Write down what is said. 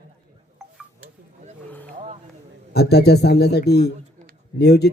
आताच्या सामन्यासाठी नियोजित.